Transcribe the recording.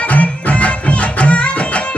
நன்னானே நானே.